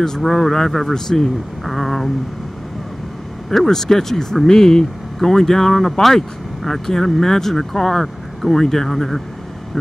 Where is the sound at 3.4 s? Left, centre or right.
Centre.